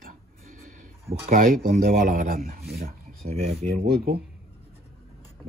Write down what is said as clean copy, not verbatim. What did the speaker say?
Buscáis dónde va la grande. Mira, se ve aquí el hueco.